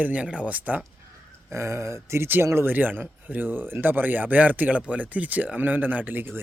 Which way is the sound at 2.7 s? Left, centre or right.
Right.